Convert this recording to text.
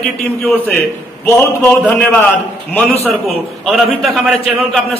की टीम की ओर से बहुत बहुत धन्यवाद मनु सर को। और अभी तक हमारे चैनल को आपने।